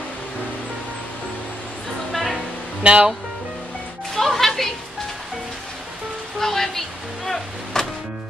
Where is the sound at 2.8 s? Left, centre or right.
Right.